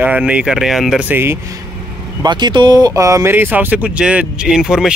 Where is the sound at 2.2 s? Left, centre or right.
Right.